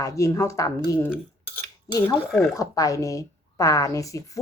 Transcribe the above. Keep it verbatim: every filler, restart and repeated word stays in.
ยิ่งเฮาตำยิ่ง ยิ่งเฮาโขลกเข้าไปนี่ปลานี่สิ